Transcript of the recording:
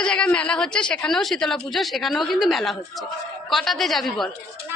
জায়গায় মেলা হচ্ছে, সেখানেও শীতলা পুজো, সেখানেও কিন্তু মেলা হচ্ছে। কটাতে যাবি বল?